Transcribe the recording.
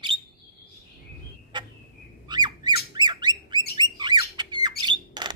(no speech)